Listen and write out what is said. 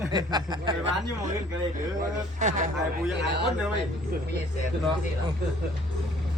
ไปบ้านอยู่หมองอื่นก็ได้เด้อ อายผู้ยังอายคนเด้อเว้ย เนาะ